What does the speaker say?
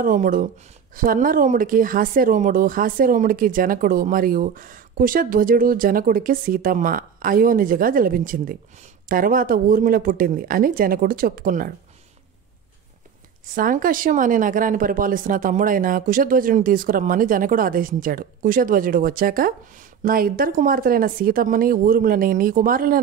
రోముడు, స్వర్ణరోముడికి హాస్యరోముడు, హాస్యరోముడికి జనకుడు మరియు కుశధ్వజుడు, జనకుడికి సీతమ్మ అయోనిజగా లభించింది. తర్వాత ఊర్మిళ పుట్టింది అని జనకుడు చెప్పుకున్నాడు. సాంకశ్యం అనే నగరాన్ని పరిపాలిస్తున్న తమ్ముడైన కుశధ్వజుడిని తీసుకురమ్మని జనకుడు ఆదేశించాడు. కుశధ్వజుడు వచ్చాక, నా ఇద్దరు కుమార్తెలైన సీతమ్మని ఊర్మిళని నీ కుమారులైన